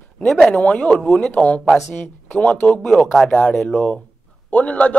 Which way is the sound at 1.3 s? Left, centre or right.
Left.